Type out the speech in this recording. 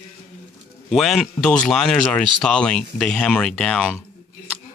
When those liners are installing, they hammer it down.